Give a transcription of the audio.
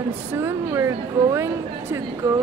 And soon we're going to go